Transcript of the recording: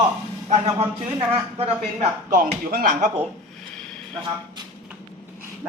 การทำความชื้นนะฮะก็จะเป็นแบบกล่องอยู่ข้างหลังครับผม นะครับ